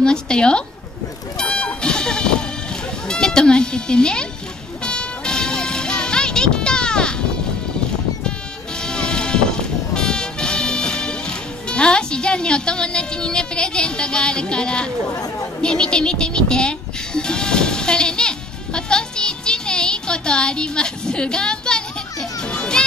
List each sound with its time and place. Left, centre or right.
0.0 s speech: centre
1.4 s music: left
8.7 s music: centre